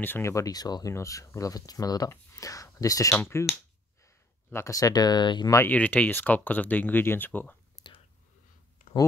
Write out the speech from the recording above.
It's on your body, so who knows, we'll have a smell of that. This is the shampoo. Like I said, it might irritate your scalp because of the ingredients, but oh.